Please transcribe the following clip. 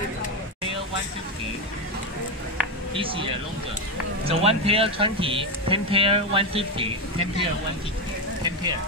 Pair 150. This is longer. So one pair 20, 10 pair 150, 10 pair 150, 10 pair.